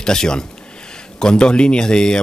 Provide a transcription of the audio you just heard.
Estación, con dos líneas de